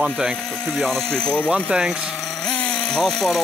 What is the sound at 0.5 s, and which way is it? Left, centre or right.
Speech, centre.